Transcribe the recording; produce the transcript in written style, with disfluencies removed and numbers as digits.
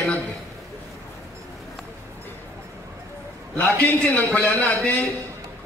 Nagbe. Lakin ti naŋ kwalya na adi.